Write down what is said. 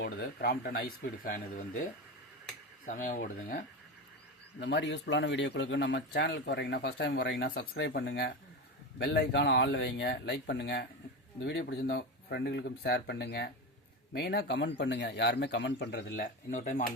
ஓடுது. Crompton high speed fan இது வந்து செமையாக ஓடுதுங்க. இந்த மாதிரி யூஸ்ஃபுல்லான வீடியோக்களுக்கு நம்ம சேனலுக்கு வரீங்கன்னா, ஃபஸ்ட் டைம் வரீங்கன்னா சப்ஸ்கிரைப் பண்ணுங்கள், பெல் ஐக்கான ஆலில் வைங்க, லைக் பண்ணுங்கள். இந்த வீடியோ பிடிச்சிருந்தா ஃப்ரெண்டுகளுக்கும் ஷேர் பண்ணுங்கள். மெயினாக கமெண்ட் பண்ணுங்கள். யாருமே கமெண்ட் பண்ணுறதில்ல. இன்னொரு டைம் ஆன்.